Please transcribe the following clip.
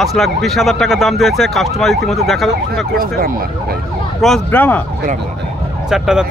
5,20,000 টাকা দাম দিয়েছে। কাস্টমার ইতিমধ্যে দেখাশোনা করছে। ক্রস ব্রাহ্মা, চারটা দাঁত।